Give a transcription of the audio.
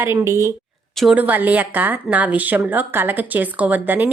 చూడు వల్లి అక్క, నా విషయంలో కలగ చేసుకోవద్దని.